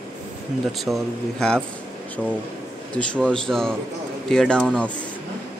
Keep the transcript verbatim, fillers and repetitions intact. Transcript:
That's all we have. So this was the teardown of.